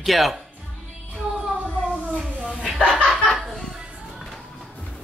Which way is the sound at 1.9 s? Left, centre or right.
Right.